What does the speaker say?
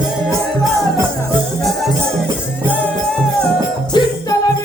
చింతల.